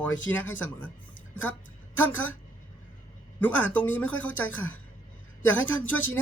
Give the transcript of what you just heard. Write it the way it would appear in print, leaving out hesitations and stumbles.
อยชี้แนะให้เสมอนะครับ ท่านคะ หนูอ่านตรงนี้ไม่ค่อยเข้าใจค่ะ อยากให้ท่านช่วยชี้แนะ